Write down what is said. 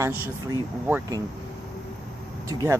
Consciously working together.